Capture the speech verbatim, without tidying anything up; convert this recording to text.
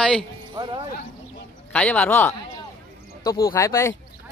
ขายยาบาทพ่อ ตัวผู้ขายไป